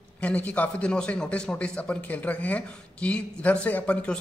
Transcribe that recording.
यानी कि काफ़ी दिनों से नोटिस नोटिस अपन खेल रहे हैं कि इधर से अपन क्वेश्चन।